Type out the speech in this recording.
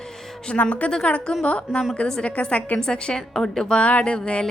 പക്ഷെ നമുക്കിത് കടക്കുമ്പോൾ നമുക്കിത് സെക്കൻഡ് സെക്ഷൻ ഒരുപാട് വില.